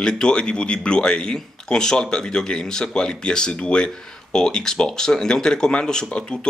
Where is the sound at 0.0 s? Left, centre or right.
Centre.